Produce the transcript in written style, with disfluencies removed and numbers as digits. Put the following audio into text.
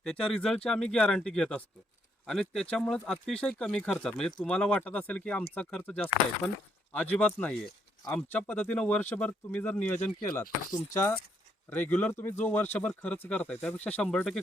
त्याच्या रिझल्टची आम्ही गॅरंटी घेत असतो आणि त्याच्यामुळेच अतिशय कमी खर्चात, म्हणजे तुम्हाला वाटत असेल की आमचा खर्च जास्त आहे, पण अजिबात नाही आहे. आमच्या पद्धतीनं वर्षभर तुम्ही जर नियोजन केला तर तुमच्या रेग्युलर तुम्ही जो वर्षभर खर्च करताय त्यापेक्षा 100%.